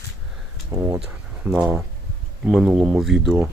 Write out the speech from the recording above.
От, на минулому відео.